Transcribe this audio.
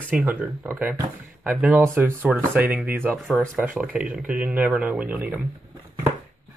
1600, okay. I've been also sort of saving these up for a special occasion because you never know when you'll need them.